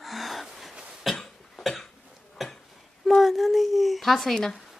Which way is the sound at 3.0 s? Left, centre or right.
Centre.